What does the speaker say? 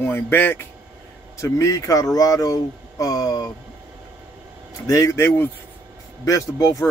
Going back to me, Colorado, they was best of both.